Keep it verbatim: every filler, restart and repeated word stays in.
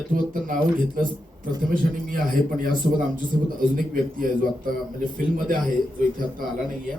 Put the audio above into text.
तू आता नाव घेतलंस, प्रथमेश आणि मी आहे, पण यासोबत आमच्यासोबत अजून एक व्यक्ती आहे जो आता म्हणजे फिल्ममध्ये आहे, जो इथे आता आला नाहीये.